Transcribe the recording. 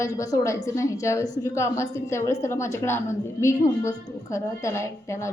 अजिबात सोडायचं नाही. ज्यावेळेस तुझे काम असतील त्यावेळेस त्याला माझ्याकडे आणून दे, मी घेऊन बसतो. खरं त्याला एकट्याला.